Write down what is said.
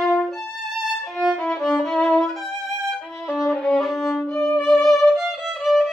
(no speech)